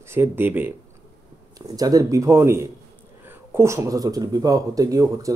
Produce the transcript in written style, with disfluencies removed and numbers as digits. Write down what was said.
সে দেবে। যাদের বিবাহ নিয়ে খুব সমস্যা চলছিল, বিবাহ হতে গিয়েও হচ্ছে।